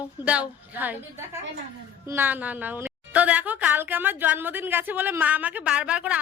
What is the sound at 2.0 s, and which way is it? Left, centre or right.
A woman's voice, centre.